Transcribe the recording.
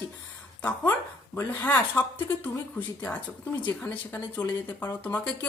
তখন বললো হ্যাঁ, সব থেকে তুমি খুশিতে আছো, তুমি যেখানে সেখানে চলে যেতে পারো, তোমাকে কেউ।